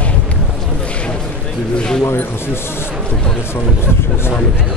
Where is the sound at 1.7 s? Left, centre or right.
Centre.